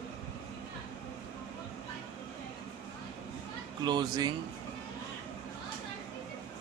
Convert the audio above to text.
Closing.